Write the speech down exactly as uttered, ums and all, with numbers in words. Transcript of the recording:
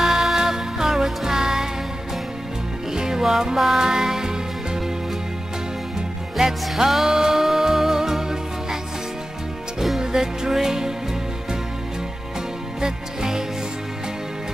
For a time, you are mine. Let's hold fast to the dream, the taste.